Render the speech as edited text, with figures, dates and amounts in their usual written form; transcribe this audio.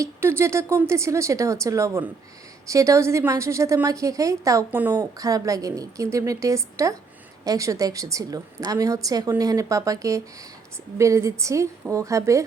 একটু যেটা কমতি ছিল সেটা হচ্ছে লবণ, সেটাও যদি মাংসের সাথে মাখিয়ে খাই তাও কোনো খারাপ লাগেনি, কিন্তু এমনি টেস্টটা 100-তে 100 ছিল। আমি হচ্ছে এখন এখানে পাপাকে বেড়ে দিচ্ছি, ও খাবে।